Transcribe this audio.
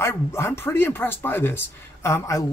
I'm pretty impressed by this. I